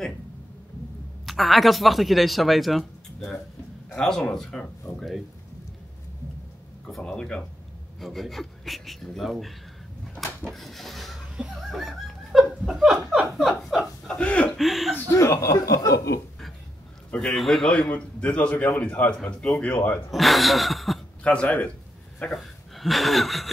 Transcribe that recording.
Nee. Ah, ik had verwacht dat je deze zou weten. De hazelnootschuim. Oké. Komt van de andere kant. Oké. Blauw. Zo. Oké, ik weet wel, je moet... Dit was ook helemaal niet hard, maar het klonk heel hard. Het gaat zijwit. Lekker.